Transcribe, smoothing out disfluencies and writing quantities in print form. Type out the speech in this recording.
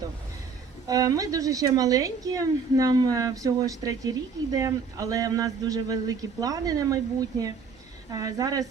Ми дуже ще маленькі, нам всього ж третій рік йде, але в нас дуже великі плани на майбутнє. Зараз.